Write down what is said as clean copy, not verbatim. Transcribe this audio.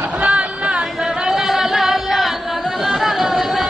La, la, la.